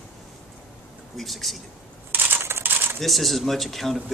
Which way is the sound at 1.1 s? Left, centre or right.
Centre.